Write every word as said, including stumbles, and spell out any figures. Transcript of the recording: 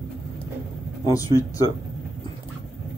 Ensuite,